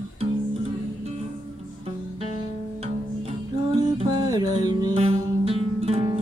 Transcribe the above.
(no speech)